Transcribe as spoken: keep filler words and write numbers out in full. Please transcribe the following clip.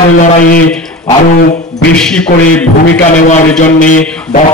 লড়াইয়ে আরো বেশি করে ভূমিকা নেওয়ার জন্যে।